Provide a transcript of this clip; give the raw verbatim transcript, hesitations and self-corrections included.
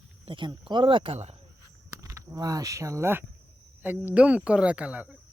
দেখেন কররা কালার, মাশাল্লাহ, একদম কররা কালার।